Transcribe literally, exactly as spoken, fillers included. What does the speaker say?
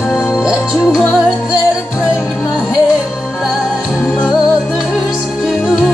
That you weren't there to braid my hair like mothers do.